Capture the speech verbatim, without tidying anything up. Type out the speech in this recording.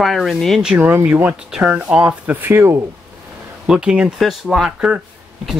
Fire in the engine room, you want to turn off the fuel. Looking into this locker, you can